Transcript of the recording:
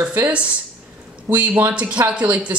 Surface. We want to calculate the